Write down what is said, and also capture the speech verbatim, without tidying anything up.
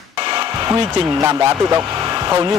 Quy trình làm đá tự động hầu như.